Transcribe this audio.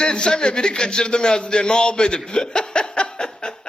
Etsem ya biri kaçırdım yazdı diye ne benim.